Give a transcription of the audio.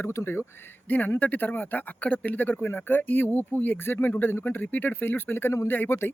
జరుగుతుంటాయో, దీని అంతటి తర్వాత అక్కడ పెళ్లి దగ్గరకు పోయినాక ఈ ఊపు, ఈ ఎక్సైట్మెంట్ ఉండదు. ఎందుకంటే రిపీటెడ్ ఫెయిల్యూర్స్ పెళ్లి కన్నా ముందే అయిపోతాయి.